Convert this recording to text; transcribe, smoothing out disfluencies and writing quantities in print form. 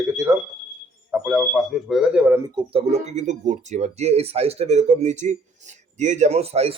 রেখেছিলাম, তারপরে আবার 5 মিনিট হয়ে গেছে। এবার আমি কোপ্তাগুলোকে কিন্তু গড়ছি। এবার যে এই সাইজটা এরকম নিয়েছি, যে যেমন সাইজ।